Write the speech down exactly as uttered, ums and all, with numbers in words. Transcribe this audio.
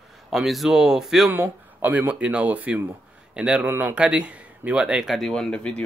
Omi jouowo film, omi moƴƴinowo film. E nder ɗum noon kadi mi waɗay kadi wonde vidéo.